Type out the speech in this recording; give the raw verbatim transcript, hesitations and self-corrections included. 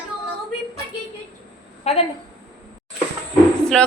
పదండి. శ్లోక.